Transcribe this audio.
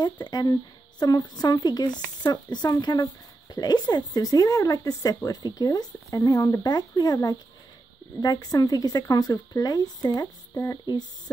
And some figures, some kind of playsets. So here we have like the separate figures, and here on the back we have like some figures that comes with playsets. That is.